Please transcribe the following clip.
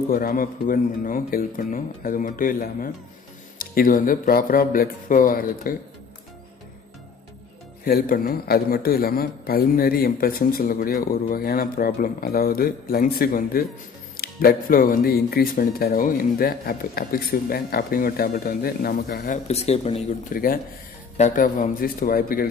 வராமல் ப்ரிவென்ட் பண்ணவும் ஹெல்ப் பண்ணும். அது மட்டும் இல்லாமல் இது வந்து ப்ராப்பராக பிளட் ஃப்ளோ ஆகிறதுக்கு ஹெல்ப் பண்ணும். அது மட்டும் இல்லாமல் பல்மனரி எம்பல்ஷன் சொல்லக்கூடிய ஒரு வகையான ப்ராப்ளம், அதாவது லங்ஸுக்கு வந்து பிளட் ஃப்ளோ வந்து இன்க்ரீஸ் பண்ணி தரவும் இந்த அபிக்சாபன் அப்படிங்கிற டேப்லெட் வந்து நமக்காக ப்ரிஸ்கிரைப் பண்ணி கொடுத்துருக்கேன். டாக்டர் ஃபார்மசிஸ்ட் வாய்ப்புகள்.